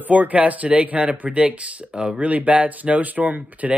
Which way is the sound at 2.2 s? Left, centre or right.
Right.